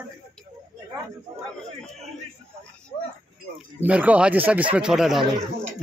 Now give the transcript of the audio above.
मेरे को हाजी साहब इसमें थोड़ा डालो।